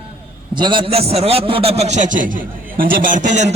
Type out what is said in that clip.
जगातल्या सर्वात मोठ्या पक्षाचे म्हणजे भारतीय जनता.